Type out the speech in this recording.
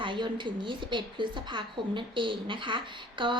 ายนถึง 21 พฤษภาคมนั่นเองนะคะ ก็